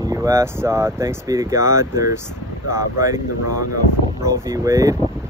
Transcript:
The U.S., thanks be to God, there's righting the wrong of Roe v. Wade.